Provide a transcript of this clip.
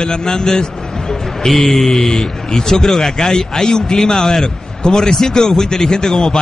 Hernández. Y yo creo que acá hay un clima, a ver, como recién creo que fue inteligente como para.